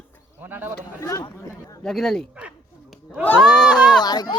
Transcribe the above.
জাকির আলী। ও, আরেকটি।